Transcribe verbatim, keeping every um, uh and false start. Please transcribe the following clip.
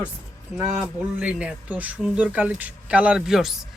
না বললেই না, এত সুন্দর কালার ভিউয়ার্স।